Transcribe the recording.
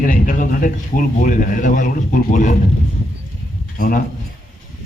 ఎక్కడ చదువుతుంటే స్కూల్ పోలేదు, హైదరాబాద్ కూడా స్కూల్ పోలేదు, అవునా?